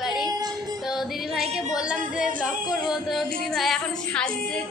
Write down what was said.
বাড়ি। তো দিদিভাইকে বললাম যে ব্লগ করবো, তো দিদিভাই এখন সাজছে।